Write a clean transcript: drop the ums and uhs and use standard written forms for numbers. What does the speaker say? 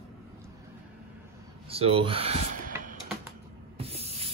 So.